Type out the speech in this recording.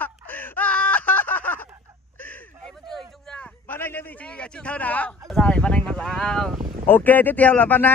Em vẫn chưa hình dung ra. Văn Anh đến vì chị thơ đá. Ra để Văn Anh mặc áo. Ok, tiếp theo là Văn Anh.